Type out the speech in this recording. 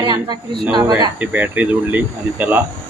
आमचा कृष्णा बघा. 9 वॅटची बॅटरी जोडली आणि त्याला.